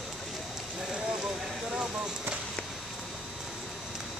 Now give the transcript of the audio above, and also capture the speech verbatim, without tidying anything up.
Keep that elbow, keep that elbow.